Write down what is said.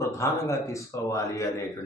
ప్రధానంగా తీసుకోవాలి అనేటువంటి.